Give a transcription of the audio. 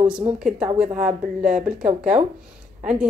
ممكن تعويضها بالكاوكاو. عندي.